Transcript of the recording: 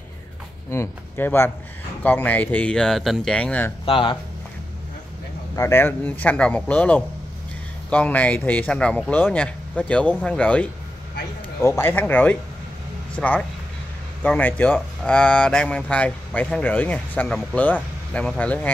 Ừ, cái bên con này thì tình trạng nè, tơ hả? Rồi đẻ xanh rồi một lứa luôn. Con này thì xanh rồi một lứa nha, có chữa 4 tháng rưỡi. Ủa 7 tháng rưỡi. Xin lỗi. Con này chữa đang mang thai 7 tháng rưỡi nha, xanh rồi một lứa, đang mang thai lứa 2.